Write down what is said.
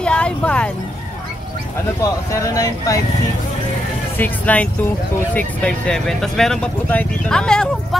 Kuya Ivan. Ano po, 0956-692-2657. Tapos meron pa po tayo dito na. Ah, meron pa.